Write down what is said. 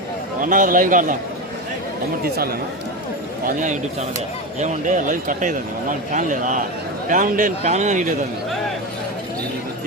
One కదా live కాడదాం. Number తీసాలేను. అది YouTube channel. ఏమంటే లైవ్ కట్ అవుతుంది. వన్ ఫ్యాన్ లేదా? ఫ్యాన్ ఉంటే ఫ్యాన్ నీట్ అవుతుంది.